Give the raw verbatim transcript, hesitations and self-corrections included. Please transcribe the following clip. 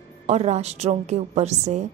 और राष्ट्रों के ऊपर से।